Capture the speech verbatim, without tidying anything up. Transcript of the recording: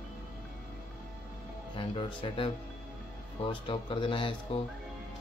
Android setup, force stop कर देना है इसको।